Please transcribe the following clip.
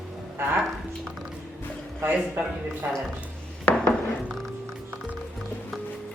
Tak? To jest prawdziwy challenge.